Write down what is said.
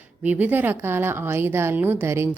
వివిధ రకాల ఆయుధాలను ధరించి.